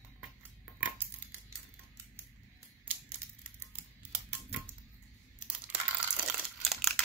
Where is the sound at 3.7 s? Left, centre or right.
Centre.